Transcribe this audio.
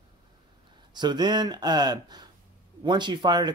So then, once you fired a